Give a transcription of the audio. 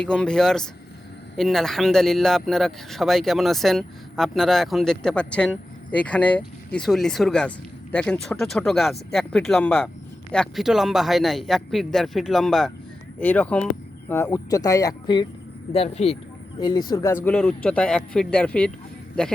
আলাইকুম ভিউয়ার্স, ইন্না আলহামদুলিল্লাহ। আপনারা সবাই কেমন আছেন? আপনারা এখন দেখতে পাচ্ছেন এইখানে কিছু লিচুর গাছ। দেখেন ছোট ছোট গাছ, 1 ফিট লম্বা, 1 ফিটও লম্বা হয় নাই, 1 ফিট 1.5 ফিট লম্বা। এইরকম উচ্চতায় 1 ফিট 1.5 ফিট। এই লিচুর গাছগুলোর উচ্চতা 1 ফিট 1.5 ফিট। দেখেন।